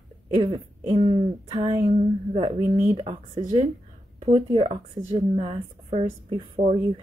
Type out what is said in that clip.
If in time that we need oxygen, put your oxygen mask first before you